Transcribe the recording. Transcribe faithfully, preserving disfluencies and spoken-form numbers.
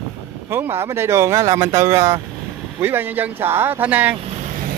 Hướng mà ở bên đây đường á, là mình từ Ủy ban nhân dân xã Thanh An.